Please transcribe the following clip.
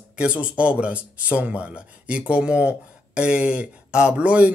Que sus obras son malas. Y como habló.